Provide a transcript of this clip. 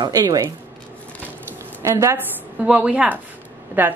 Anyway, and that's what we have. That's